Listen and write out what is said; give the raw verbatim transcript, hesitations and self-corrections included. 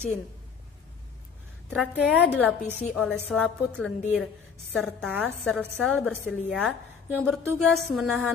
Trakea dilapisi oleh selaput lendir serta sel-sel bersilia yang bertugas menahan.